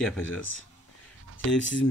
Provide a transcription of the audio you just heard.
Yapacağız. Telifsiz.